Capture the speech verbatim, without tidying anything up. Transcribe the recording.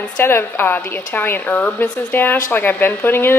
Instead of uh, the Italian herb Missus Dash like I've been putting in.